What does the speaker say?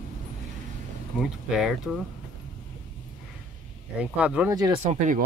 Muito perto. Enquadrou na direção perigosa.